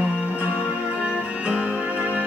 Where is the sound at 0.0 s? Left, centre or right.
Right.